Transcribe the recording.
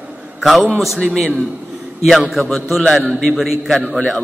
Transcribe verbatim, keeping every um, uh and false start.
Kaum muslimin yang kebetulan diberikan oleh Allah.